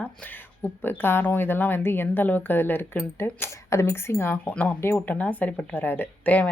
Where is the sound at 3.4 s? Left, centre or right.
Left.